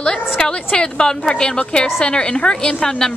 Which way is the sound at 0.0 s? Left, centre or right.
Left.